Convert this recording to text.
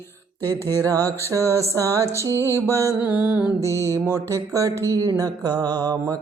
तेथे राक्षसाची बंदी, मोठे कठीण काम.